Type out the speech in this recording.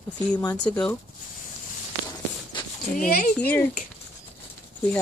A few months ago. And then here we